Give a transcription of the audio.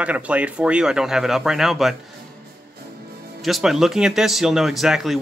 Not going to play it for you, I don't have it up right now, but just by looking at this, you'll know exactly